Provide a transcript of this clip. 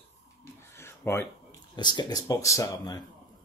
Right, let's get this box set up now.